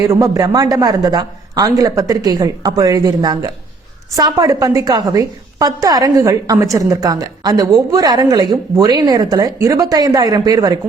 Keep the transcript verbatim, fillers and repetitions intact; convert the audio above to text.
ரொம்ப பிரம்மாண்டமா இருந்ததா ஆங்கில பத்திரிகைகள் அப்போ எழுதியிருந்தாங்க. சாப்பாடு பந்திக்காகவே பத்து அரங்குகள் அமைச்சிருந்திருக்காங்க. அந்த ஒவ்வொரு அரங்குலையும் ஒரே நேரத்துல இருபத்தைந்தாயிரம் பேர் வரைக்கும்.